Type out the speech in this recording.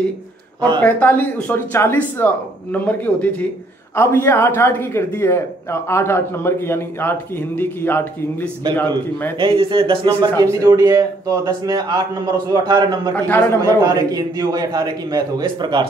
और 40 नंबर की होती थी। अब ये 8-8 की कर दी है, 8-8 नंबर की, यानी 8 की हिंदी की, 8 की इंग्लिश की, 8 की मैथ। यानी जैसे 10 नंबर की हिंदी जोड़ी है तो 10 में 8 नंबर हो, 18 नंबर की, 18 नंबर 18 की हिंदी हो गई, 18 की मैथ हो गई, इस प्रकार।